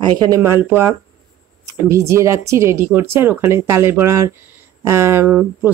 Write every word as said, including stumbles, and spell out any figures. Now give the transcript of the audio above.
আর এখানে মালপোয়া ভিজিয়ে রাখছি, রেডি করছি। আর ওখানে তালের বড়ার।